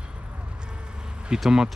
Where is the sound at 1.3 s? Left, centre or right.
Right.